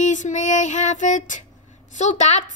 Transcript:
Please, may I have it? So that's